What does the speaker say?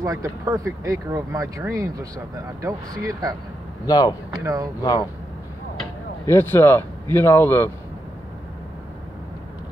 Like the perfect acre of my dreams or something. I don't see it happening. No. You know. No. It's you know, the.